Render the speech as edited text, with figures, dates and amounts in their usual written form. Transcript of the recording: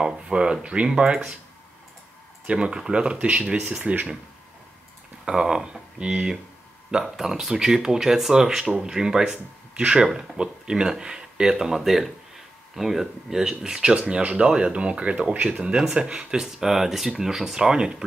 В Dreambikes термокалькулятор 1200 с лишним. И да, в данном случае получается, что в Dreambikes дешевле. Вот именно эта модель. Ну, я, если честно, не ожидал, я думал, какая-то общая тенденция. То есть, действительно нужно сравнивать.